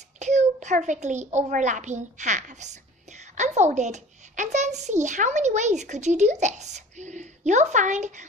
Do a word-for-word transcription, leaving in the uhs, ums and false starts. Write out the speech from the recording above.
Two perfectly overlapping halves. Unfold it and then see how many ways could you do this. You'll find